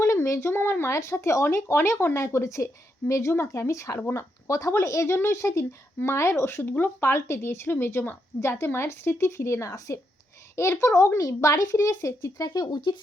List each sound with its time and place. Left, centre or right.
0.0 s speech: left